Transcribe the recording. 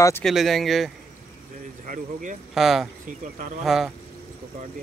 आज के ले जाएंगे। झाड़ू हो गया। हाँ। सीट और तार वाला। हाँ। उसको काट दिया।